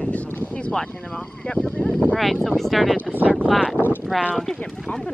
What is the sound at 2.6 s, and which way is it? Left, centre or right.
Speech, centre.